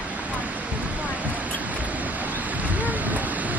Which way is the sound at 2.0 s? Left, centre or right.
Right.